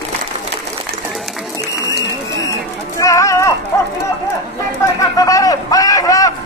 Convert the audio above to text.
皆さんを本気の絶対勝ったゴールお願いします。